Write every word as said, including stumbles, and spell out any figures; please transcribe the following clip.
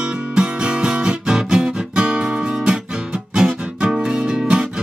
(no speech)